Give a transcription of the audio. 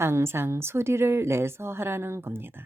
항상 소리를 내서 하라는 겁니다.